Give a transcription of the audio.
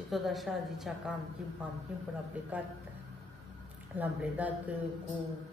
Tot așa zicea că am timp, am timp, până a plecat, l-am pledat cu